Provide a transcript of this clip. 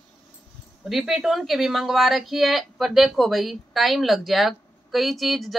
Repeat उनकी भी मंगवा रखी है, पर देखो भाई टाइम लग जाए, कई चीज।